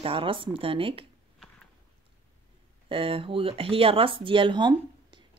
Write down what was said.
تاع الرسم تانيك. هي الراس ديالهم.